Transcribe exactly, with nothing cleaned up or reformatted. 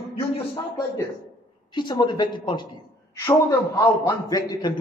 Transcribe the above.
You, you start like this. Teach them what a vector quantity is. Show them how one vector can do.